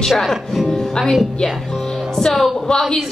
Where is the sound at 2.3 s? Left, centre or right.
Centre.